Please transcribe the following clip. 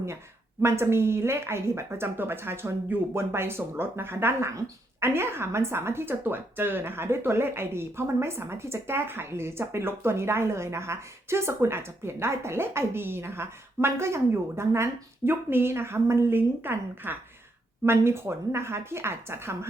เนี่ยมันจะมีเลข ID บัตรประจำตัวประชาชนอยู่บนใบสมรสนะคะ ด้านหลัง อันเนี้ยค่ะมันสามารถที่จะตรวจเจอนะคะ ด้วยตัวเลข ID เพราะมันไม่สามารถที่จะแก้ไขหรือจะเป็นลบตัวนี้ได้เลยนะคะ ชื่อสกุลอาจจะเปลี่ยนได้แต่เลข ID นะคะ มันก็ยังอยู่ดังนั้นยุคนี้นะคะมันลิงก์กันค่ะ มันมีผลนะคะที่อาจจะทำ